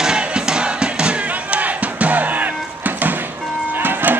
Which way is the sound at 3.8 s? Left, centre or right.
Right.